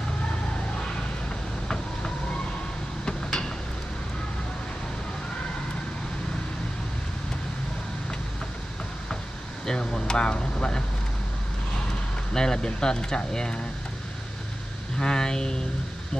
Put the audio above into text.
Đây là nguồn vào nhé các bạn nhé. Đây là biến tần chạy 2.